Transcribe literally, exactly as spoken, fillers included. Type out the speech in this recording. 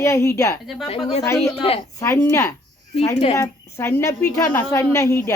হিডা, সান্না সান্না সান্না পিঠা না সান্না হিডা।